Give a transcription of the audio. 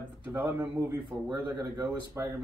Development movie for where they're going to go with Spider-Man.